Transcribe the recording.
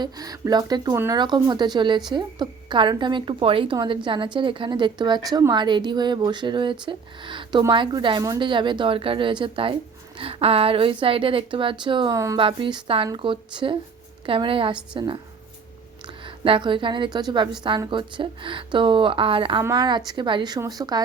ব্লগটা একটু অন্যরকম হতে চলেছে, তো কারণটা আমি একটু পরেই তোমাদের জানাচ্ছি। আর এখানে দেখতে পাচ্ছ মা রেডি হয়ে বসে রয়েছে। তো মা একটু ডায়মন্ডে যাবে, দরকার রয়েছে তাই। আর ওই সাইডে দেখতে পাচ্ছ বাপি স্নান করছে, ক্যামেরায় আসছে না, দেখো এখানে দেখতে পাচ্ছ বাপি স্নান করছে। তো আর আমার আজকে বাড়ির সমস্ত কাজ।